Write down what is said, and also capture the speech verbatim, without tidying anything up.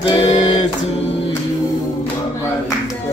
To you.